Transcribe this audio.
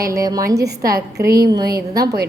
மஞ்சிஸ்தா cream இதுதான் போயிட்டு.